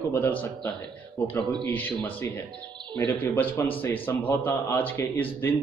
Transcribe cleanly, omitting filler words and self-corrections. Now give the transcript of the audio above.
को बदल सकता है, वो प्रभु यीशु मसीह है। मेरे प्रिय, बचपन से संभवतः आज के इस दिन।